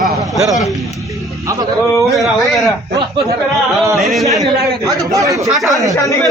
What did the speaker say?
नाही.